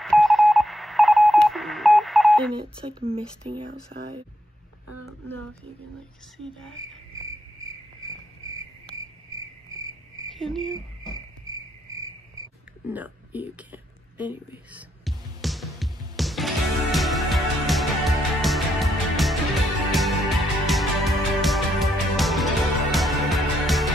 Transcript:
And it's like misting outside. I don't know if you can like see that. Can you? No, you can't. Anyways.